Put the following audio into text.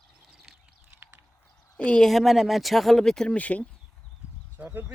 İyi, hemen hemen çakılı bitirmişsin. Çakıl.